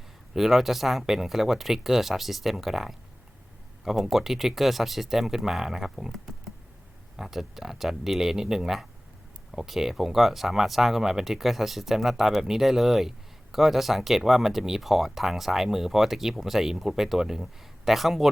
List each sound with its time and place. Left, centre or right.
0.3 s speech: centre